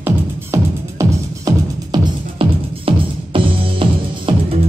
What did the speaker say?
(no speech)